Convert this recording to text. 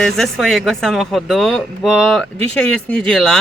Ze swojego samochodu, bo dzisiaj jest niedziela.